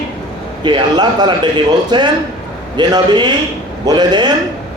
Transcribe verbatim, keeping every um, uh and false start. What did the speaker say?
কে আল্লাহ তাআলা ডেকে বলছেন যে নবী বলে দেন।